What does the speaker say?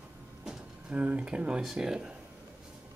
I can't really see it.